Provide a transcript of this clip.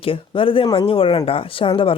വെറുതെ മഞ്ഞ് കൊള്ളണ്ട, ശാന്ത പറഞ്ഞു.